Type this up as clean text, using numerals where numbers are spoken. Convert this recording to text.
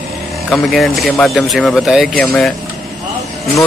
Comment के माध्यम से हमें बताएं कि हमें 9।